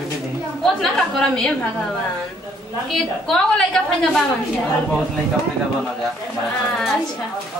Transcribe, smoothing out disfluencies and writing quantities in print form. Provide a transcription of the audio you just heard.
उतना का करम हे भगवान कि कगो लइका फैका बावन? बहुत लइका फैका बना जा हमारा। अच्छा।